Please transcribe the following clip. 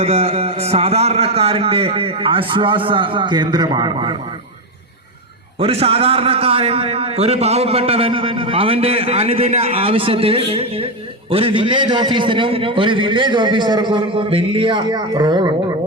സാധാരണക്കാരന്റെ ആശ്വാസ കേന്ദ്രമാണ്. ഒരു സാധാരണക്കാരൻ, ഒരു പാവപ്പെട്ടവൻ അവന്റെ അനുദിന ആവശ്യത്തിൽ ഒരു വില്ലേജ് ഓഫീസിനും ഒരു വില്ലേജ് ഓഫീസർക്കും വലിയ റോളുണ്ട്.